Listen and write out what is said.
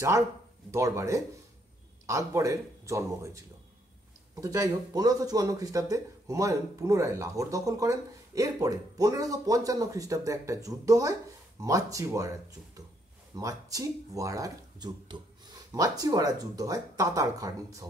যার দরবারে আকবরের জন্ম হয়েছিল। তো যাই হোক, 1554 খ্রিস্টাব্দে হুমায়ুন পুনরায় লাহোর দখল করেন। এরপরে 1555 খ্রিস্টাব্দে একটা যুদ্ধ হয়, মাচ্ছিওয়াড়ার যুদ্ধ। মাচ্ছিওয়াড়ার যুদ্ধ। মাচ্ছিওয়াড়ার যুদ্ধ হয় তাতার খান।